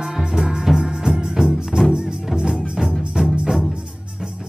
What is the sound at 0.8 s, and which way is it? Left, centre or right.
Music, right.